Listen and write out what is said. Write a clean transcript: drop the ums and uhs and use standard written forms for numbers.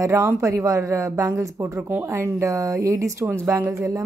Ram Parivar bangles போட்டிருக்கோம். And AD stones bangles எல்லாம்.